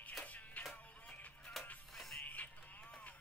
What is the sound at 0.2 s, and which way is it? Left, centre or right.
Music, left.